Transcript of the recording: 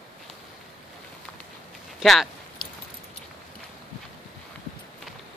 Cat.